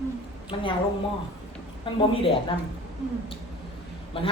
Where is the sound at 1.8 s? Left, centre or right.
Centre.